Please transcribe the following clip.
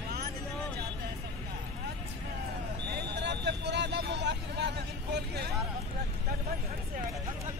मेरी तरफ से पूरा एकदम आशीर्वाद है दिल खोल के।